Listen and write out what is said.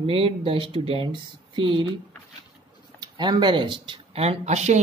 Made the students feel embarrassed and ashamed.